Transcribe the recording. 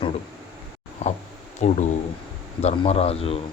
అప్పుడు ధర్మరాజు.